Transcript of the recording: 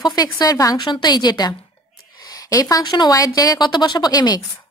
Of x Y function তো এই যেটা, এই ফাংশন ওয়াই এর জায়গায় কত বসাবো? M x.